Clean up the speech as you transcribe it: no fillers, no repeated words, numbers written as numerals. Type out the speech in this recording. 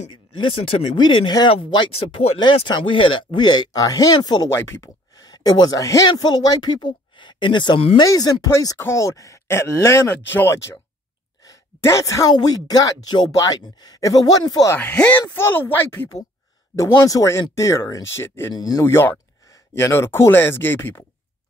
Listen to me. We didn't have white support last time. We had a handful of white people. It was a handful of white people in this amazing place called Atlanta, Georgia. That's how we got Joe Biden. If it wasn't for a handful of white people, the ones who are in theater and shit in New York, you know, the cool ass gay people.